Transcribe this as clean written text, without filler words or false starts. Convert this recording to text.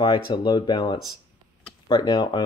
To load balance. Right now I